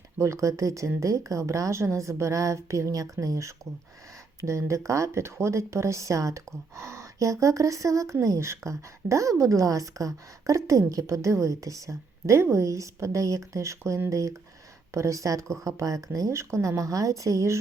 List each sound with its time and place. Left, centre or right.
0.2 s a woman's voice: right